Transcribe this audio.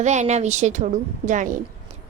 હવે એના વિશે થોડું જાણીએ.